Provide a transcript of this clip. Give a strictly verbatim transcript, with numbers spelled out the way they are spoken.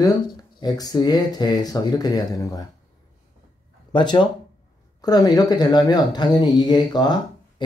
X에 대해서 이렇게 돼야 되는 거야. 맞죠? 그러면 이렇게 되려면 당연히 이게가.